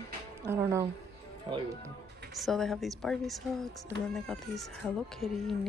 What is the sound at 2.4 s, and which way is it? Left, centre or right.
Speech, centre.